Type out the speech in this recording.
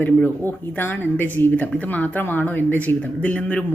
വരുമ്പോഴോ, ഓ ഇതാണ് എന്റെ ജീവിതം, ഇത് മാത്രമാണോ എന്റെ ജീവിതം, ഇതിൽ നിന്നൊരു